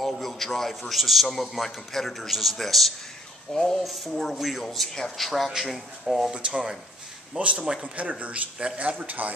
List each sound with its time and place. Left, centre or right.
0.0 s a man's voice: centre
3.8 s a man's voice: centre
7.3 s speech: right